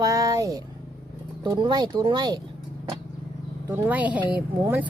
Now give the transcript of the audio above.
ไว้ ตุนไว้ ตุนไว้ ตุนไว้ให้หมูมัน